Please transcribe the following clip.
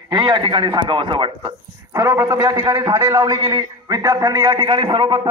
हे या ठिकाणी सांगावं असं वाटतं. सर्वप्रथम या ठिकाणी झाडे लावली गेली. विद्यार्थ्यांनी या ठिकाणी सर्वप्रथम.